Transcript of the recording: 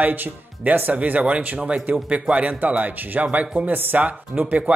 Lite. Dessa vez agora a gente não vai ter o P40 Lite, já vai começar no P40.